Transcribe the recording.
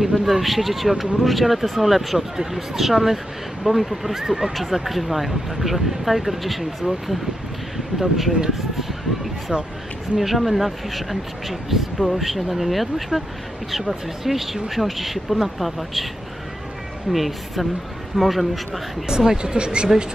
Nie będę siedzieć i oczy mrużyć, ale te są lepsze od tych lustrzanych, bo mi po prostu oczy zakrywają. Także Tiger 10 zł. Dobrze jest. I co? Zmierzamy na fish and chips, bo śniadania nie jadłyśmy i trzeba coś zjeść i usiąść i się ponapawać miejscem. Morzem już pachnie. Słuchajcie, tuż przy wejściu.